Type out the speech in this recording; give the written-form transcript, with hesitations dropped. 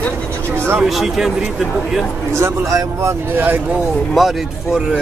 He or she can read the book, yeah? Example, I am one, I go married for.